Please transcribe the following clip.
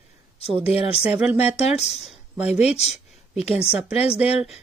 So there are several methods by which we can suppress their